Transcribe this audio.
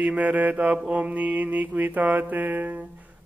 Redimeret ab omni iniquitate.